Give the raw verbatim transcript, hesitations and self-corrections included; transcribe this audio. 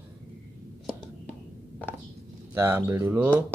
Kita ambil dulu.